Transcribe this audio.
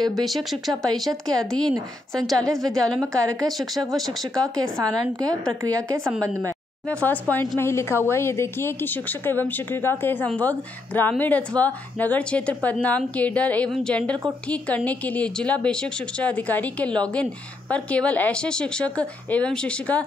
Basic शिक्षा परिषद के अधीन संचालित विद्यालयों में कार्यरत शिक्षक व शिक्षिका के स्थानांतरण के प्रक्रिया के संबंध में। फर्स्ट पॉइंट में ही लिखा हुआ है, ये देखिए कि शिक्षक एवं शिक्षिका के संवर्ग, ग्रामीण अथवा नगर क्षेत्र, पदनाम, केडर एवं जेंडर को ठीक करने के लिए जिला बेसिक शिक्षा अधिकारी के लॉगिन पर केवल ऐसे शिक्षक एवं शिक्षिका।